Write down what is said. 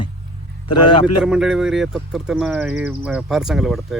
तर माझे आपल्या मित्रमंडळी वगैरे येतात तर त्यांना हे फार चांगलं वाटतं.